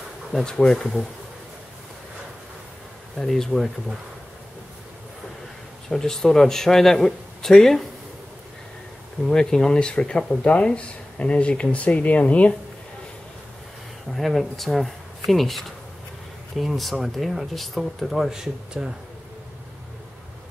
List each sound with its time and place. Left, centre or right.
0.3 s a man's voice: centre
3.2 s a man's voice: centre
5.9 s a man's voice: centre
9.2 s speech: centre; by 12.5 s left
14.1 s speech: centre